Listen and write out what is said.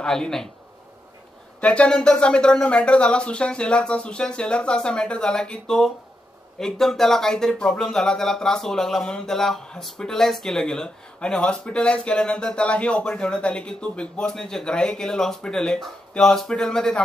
आली नाही. त्याच्यानंतरचा मित्रांनो मॅटर झाला सुशांत शेलारचा. सुशांत शेलारचा असा मॅटर झाला की तो एकदम त्याला काहीतरी प्रॉब्लेम झाला, त्याला त्रास होऊ लागला, म्हणून त्याला हॉस्पिटलाइज केलं गेलं. आणि हॉस्पिटलाइज केल्यानंतर त्याला ही ऑफर ठेवण्यात आली की तू बिग बॉसने जे ग्राह्य केलेलं हॉस्पिटल आहे त्या हॉस्पिटलमध्ये.